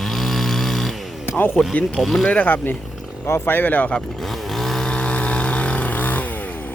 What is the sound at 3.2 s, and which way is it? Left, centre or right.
Speech, left.